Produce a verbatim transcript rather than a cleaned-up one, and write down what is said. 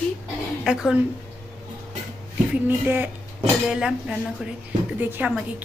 এখন টিফিন নিতে চলে এলাম রান্নাঘরে। তো দেখি আমাকে।